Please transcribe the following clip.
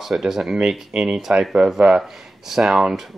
So it doesn't make any type of sound.